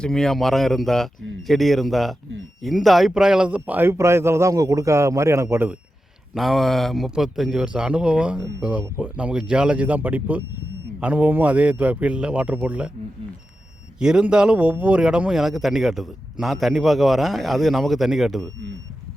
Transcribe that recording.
பசுமையாக மரம் இருந்தால், செடி இருந்தால், இந்த அபிப்பிராயத்தில் தான் அவங்க கொடுக்காத மாதிரி எனக்கு படுது. நான் 35 வருஷம் அனுபவம். இப்போ நமக்கு ஜியாலஜி தான் படிப்பு, அனுபவமும் அதே ஃபீல்டில் வாட்டர் போர்டில் இருந்தாலும் ஒவ்வொரு இடமும் எனக்கு தண்ணி காட்டுது. நான் தண்ணி பார்க்க வரேன், அது நமக்கு தண்ணி காட்டுது.